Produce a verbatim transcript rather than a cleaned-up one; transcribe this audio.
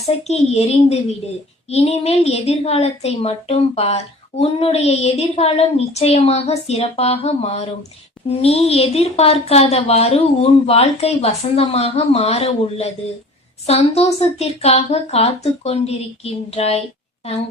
கசக்கி எறிந்துவிடு. இனிமேல் எதிர்காலத்தை மட்டும் பார். உன்னுடைய எதிர்காலம் நிச்சயமாக சிறப்பாக மாறும். நீ எதிர்பார்க்காதவாறு உன் வாழ்க்கை வசந்தமாக மாற உள்ளது. சந்தோஷத்திற்காக காத்து கொண்டிருக்கின்றாய். தங்க.